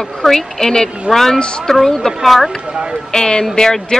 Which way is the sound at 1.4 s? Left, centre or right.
Left.